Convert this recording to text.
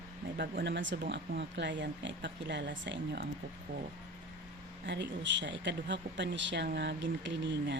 May bag-o naman subong ako nga client nga ipakilala sa inyo ang kuko. Ari o siya, ikaduha ko pa ni siya nga ginkliningan.